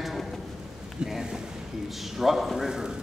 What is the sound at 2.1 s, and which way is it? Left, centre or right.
Speech, centre.